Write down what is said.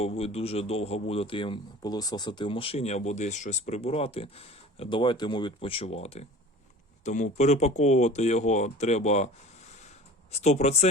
Ви дуже довго будете їм пилососити в машині або десь щось прибирати, давайте йому відпочивати. Тому перепаковувати його треба 100%.